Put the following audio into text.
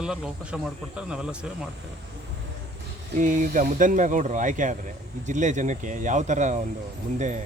ಎಲ್ಲರಿಗೂ ಅವಕಾಶ ಮಾಡಿಕೊಡ್ತಾರೆ, ನಾವೆಲ್ಲ ಸೇವೆ ಮಾಡ್ತೇವೆ. ಈಗ ಮುದ್ದಹನುಮೇಗೌಡರು ಆಯ್ಕೆ ಆದರೆ ಈ ಜಿಲ್ಲೆ ಜನಕ್ಕೆ ಯಾವ ಥರ ಒಂದು ಮುಂದೆ?